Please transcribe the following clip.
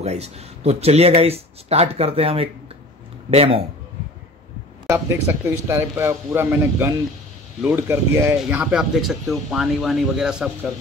Guys. तो चलिए guys start करते हैं हम एक डेमो। आप देख सकते हो इस टाइप का पूरा मैंने गन लोड कर दिया है। यहाँ पे आप देख सकते हो पानी वानी वगैरह सब कर।